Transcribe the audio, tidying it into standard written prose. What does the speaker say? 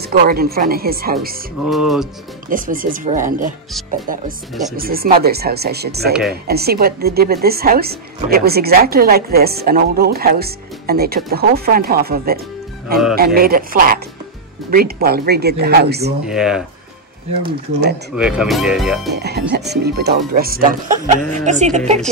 Gord in front of his house. Oh. This was his veranda, but that was his mother's house, I should say. Okay. And see what they did with this house? Yeah. It was exactly like this, an old, old house, and they took the whole front off of it and made it flat. Redid the house. Yeah. There we go. But we're coming there, yeah. Yeah, and that's me with all dressed up. Yeah, but see the picture.